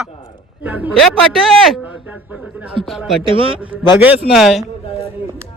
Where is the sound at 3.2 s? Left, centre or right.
Centre.